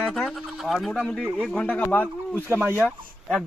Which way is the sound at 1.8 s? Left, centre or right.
Left.